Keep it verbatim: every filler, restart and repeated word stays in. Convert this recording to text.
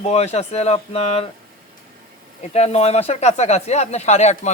বয়স আছে হলো আপনার এটা নয় মাসের কাছাকাছি, আপনার সাড়ে আট মাস।